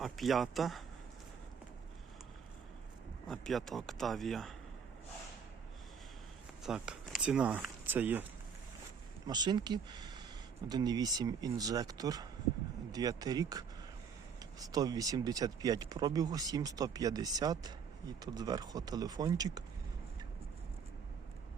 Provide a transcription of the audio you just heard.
А п'ята Октавія. Так, ціна це є машинки. 1,8 інжектор, 9 рік, 185 пробігу, 7150. І тут зверху телефончик.